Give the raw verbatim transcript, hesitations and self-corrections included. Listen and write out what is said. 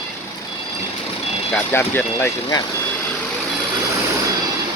อากาศยามเย็นไล่ขึ้นงาน